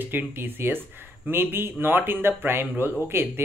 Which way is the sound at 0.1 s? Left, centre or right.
Right.